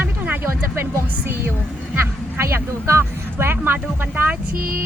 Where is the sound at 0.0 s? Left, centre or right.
Right.